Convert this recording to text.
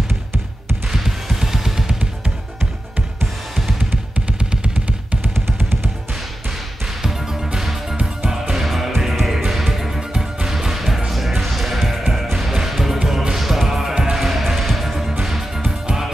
(no speech)